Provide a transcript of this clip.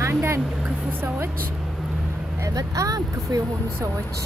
አንዳንድ ክፉ ሰዎች፣ በጣም ክፉ የሆኑ ሰዎች።